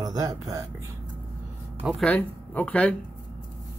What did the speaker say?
Of that pack. Okay, okay.